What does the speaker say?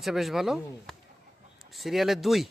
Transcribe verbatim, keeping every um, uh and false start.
আচ্ছা, বেশ ভালো। সিরিয়ালের দুই।